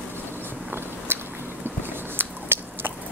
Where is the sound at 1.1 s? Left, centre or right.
Right.